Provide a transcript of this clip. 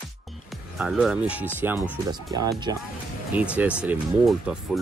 Allora amici, siamo sulla spiaggia, inizia a essere molto affollato.